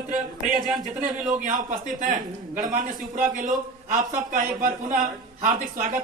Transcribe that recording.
प्रियजन जितने भी लोग यहाँ उपस्थित हैं, गणमान्य शिवपुरा के लोग, आप सबका एक बार पुनः हार्दिक स्वागत।